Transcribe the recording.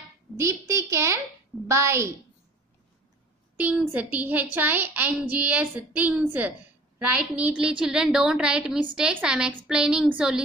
Deepti can buy things, THINGS, things. Write neatly, children, don't write mistakes. I am explaining, so